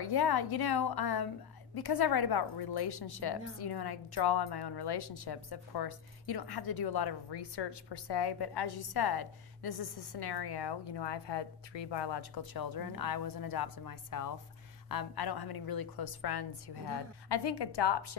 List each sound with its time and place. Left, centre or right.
0.0 s a woman's voice: left